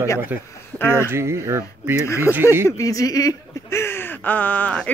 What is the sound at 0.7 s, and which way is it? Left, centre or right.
Speech, left.